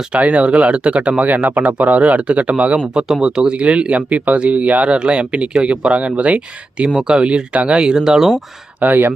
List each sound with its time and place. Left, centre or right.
0.1 s speech: right
3.2 s speech: right
7.8 s speech: centre
8.8 s speech: right